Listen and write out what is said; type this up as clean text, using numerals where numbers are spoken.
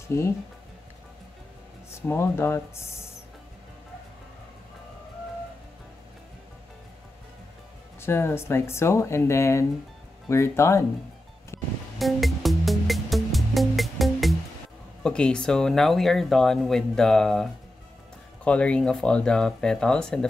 Okay, small dots, just like so, and then we're done. Okay, so now we are done with the coloring of all the petals and the